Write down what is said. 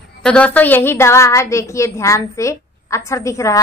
तो दोस्तों यही दवा है, देखिए ध्यान से, अक्षर दिख रहा।